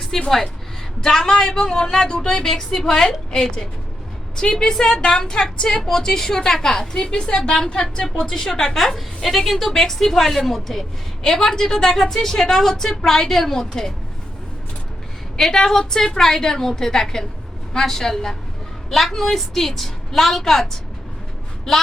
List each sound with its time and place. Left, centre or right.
0.0 s a woman's voice: centre
4.8 s a woman's voice: left
15.4 s a woman's voice: centre
21.7 s a woman's voice: centre